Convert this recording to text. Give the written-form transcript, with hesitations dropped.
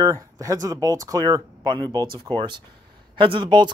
The heads of the bolts clear, bought new bolts, of course. Heads of the bolts